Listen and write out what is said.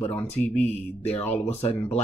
But on TV, they're all of a sudden black.